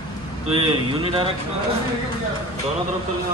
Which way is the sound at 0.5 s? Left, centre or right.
Centre.